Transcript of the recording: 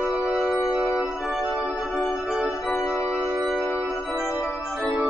(no speech)